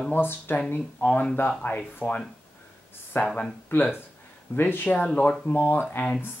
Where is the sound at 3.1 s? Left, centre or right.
Left.